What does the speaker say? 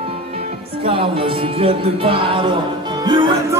Искал наш секретный пароль.